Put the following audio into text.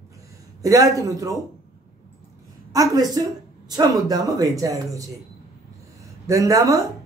વિદ્યાર્થી મિત્રો, આ ક્વેશ્ચન 6 મુદ્દામાં વહેંચાયેલો છે. ધંધામાં.